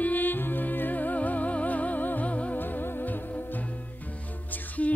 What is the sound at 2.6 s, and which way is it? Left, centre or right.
Music, left.